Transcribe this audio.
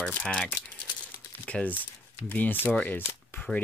Pack because Venusaur is pretty.